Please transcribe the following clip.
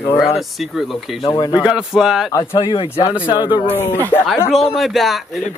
We're at a secret location. No, we're not. We got a flat. I'll tell you exactly On the side of the road. I blow my back.